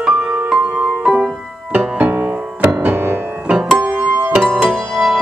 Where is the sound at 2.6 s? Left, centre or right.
Right.